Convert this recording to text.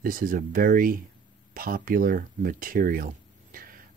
This is a very popular material.